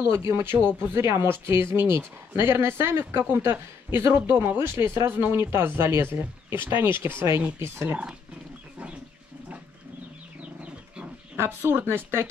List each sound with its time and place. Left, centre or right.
0.0 s speech: right
11.3 s speech: right